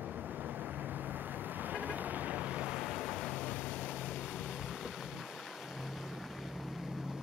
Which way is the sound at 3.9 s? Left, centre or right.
Right.